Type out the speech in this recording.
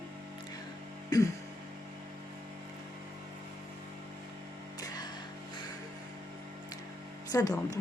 Все добре.